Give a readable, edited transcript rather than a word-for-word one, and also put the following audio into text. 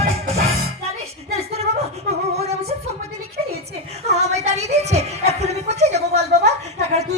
জানিস জানিস তোরে বাবা, ওরা আমার সব সম্পত্তি লিখে নিয়েছে, আমায় তাড়িয়ে দিয়েছে। এখন আমি কোথায় যাবো বল বাবা? টাকা তুই।